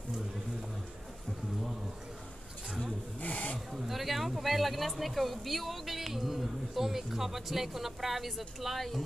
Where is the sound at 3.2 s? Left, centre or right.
Left.